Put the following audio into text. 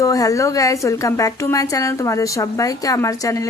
তো hello guys, welcome back to my channel. তোমাদের সবাইকে আমার চ্যানেলে।